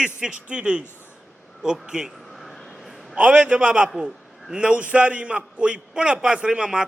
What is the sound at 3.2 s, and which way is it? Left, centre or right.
A man's voice, right.